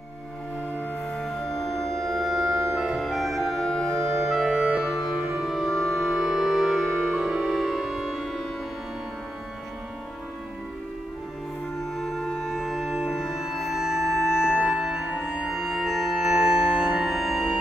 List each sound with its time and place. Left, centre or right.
1.1 s music: centre
2.7 s organ: centre
4.2 s music: centre
12.0 s music: centre
14.4 s music: centre